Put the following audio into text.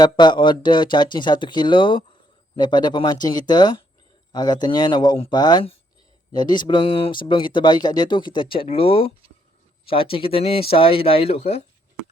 Dapat order cacing 1 kilo daripada pemancing kita. Katanya nak buat umpan. Jadi sebelum kita bagi kat dia tu, kita check dulu cacing kita ni saiz dah elok ke.